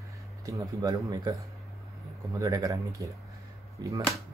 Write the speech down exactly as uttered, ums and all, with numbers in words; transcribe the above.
ඉතින් අපි බලමු මේක කොහොමද වැඩ කරන්නේ කියලා. මුලින්ම.